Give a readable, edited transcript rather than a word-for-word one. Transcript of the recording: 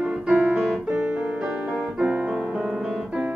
(no speech)